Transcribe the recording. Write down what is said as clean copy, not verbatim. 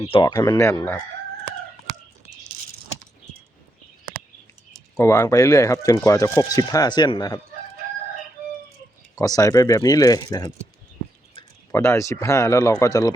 ตอกให้มันแน่นนะครับ ก็วางไปเรื่อยครับ จนกว่าจะครบ 15 เส้นนะครับ ก็ใส่ไปแบบนี้เลยนะครับ พอได้ 15 แล้วเราก็จะ